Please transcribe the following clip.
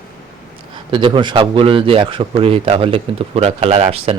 তো দেখুন সবগুলো যদি 100 করি তাহলে কিন্তু পুরা কালার আসছে না।